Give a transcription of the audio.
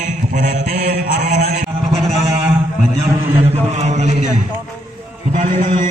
Kepada tim Arwana Pekan Raya menyapu yang kedua kali ini. Kembali kami.